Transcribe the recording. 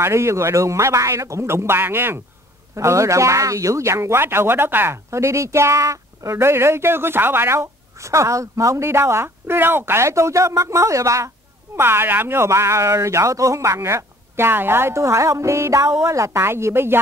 Đi ngoài đường máy bay nó cũng đụng bà nghe. Thôi đi đi cha. Đàn bà gì dữ dằn quá trời quá đất à. Thôi đi đi cha. Đi đi chứ có sợ bà đâu. Mà ông đi đâu hả? Đi đâu kệ tôi chứ, mắc mới rồi bà. Bà làm như bà vợ tôi không bằng vậy. Trời ơi, tôi hỏi ông đi đâu á là tại vì bây giờ.